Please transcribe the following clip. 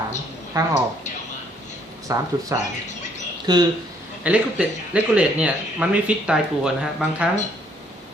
ทางออก 3.3 คือไอ้ regulate เนี่ยมันไม่ฟิตตายตัวนะฮะ บางครั้ง